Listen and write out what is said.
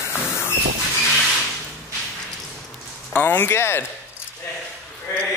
Hunggan.